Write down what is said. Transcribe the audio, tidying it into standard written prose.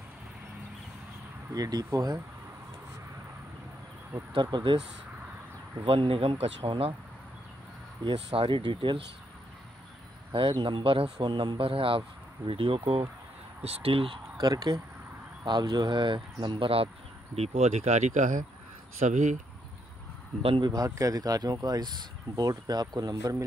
ये डिपो है उत्तर प्रदेश वन निगम कछौना। ये सारी डिटेल्स है, नंबर है, फ़ोन नंबर है। आप वीडियो को स्टिल करके आप जो है नंबर आप डिपो अधिकारी का है, सभी वन विभाग के अधिकारियों का इस बोर्ड पे आपको नंबर मिल।